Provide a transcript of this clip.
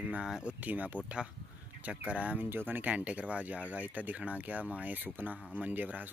मैं उत्थी मैं पुट्ठा, चक्कर आया मिंजो, कने घंटे कर बाद जाग आई, तां दिक्खणा क्या, मां एह् सुपना हा, मंजे पर हा।